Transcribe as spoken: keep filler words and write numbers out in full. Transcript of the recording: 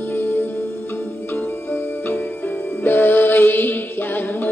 Đời chàng.